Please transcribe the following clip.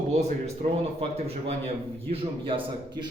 Було зареєстровано факти вживання в їжу м'яса кішок.